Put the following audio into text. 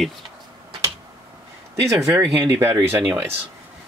These are very handy batteries anyways.